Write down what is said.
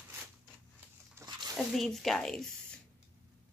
of these guys.